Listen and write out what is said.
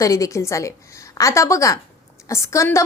तरी देखील चालेल. आता बघा, स्कंद.